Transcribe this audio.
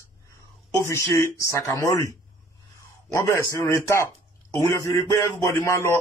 Ó fi ṣe Sakamori. Wọ́n bẹ̀rẹ̀ sí rin tap. Òun lè fi rí pé everybody máa lọ.